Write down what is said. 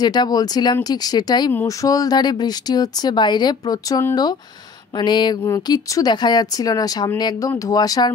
যেটা বলছিলাম ঠিক সেটাই, মুষলধারে বৃষ্টি হচ্ছে বাইরে প্রচণ্ড, মানে কিচ্ছু দেখা যাচ্ছিল না, সামনে একদম ধোঁয়াশার।